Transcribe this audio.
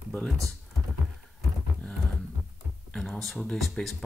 bullets, and also the space.